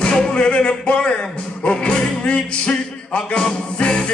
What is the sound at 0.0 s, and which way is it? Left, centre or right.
Music, left.